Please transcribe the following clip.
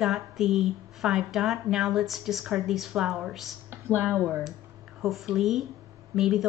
Got the 5 dot. Now let's discard these flowers. Flower. Hopefully, maybe they'll